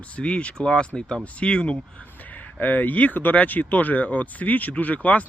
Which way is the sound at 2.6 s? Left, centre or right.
Left.